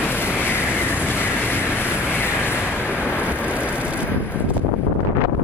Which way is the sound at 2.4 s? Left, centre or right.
Left.